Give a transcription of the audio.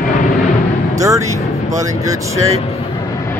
Dirty, but in good shape.